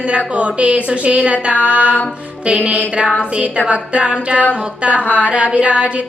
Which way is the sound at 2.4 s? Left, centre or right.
Right.